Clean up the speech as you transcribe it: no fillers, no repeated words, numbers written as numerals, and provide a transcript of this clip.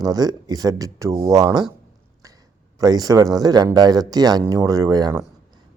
Z2 ആണ്. Price വരുന്നത് 2500 രൂപയാണ്.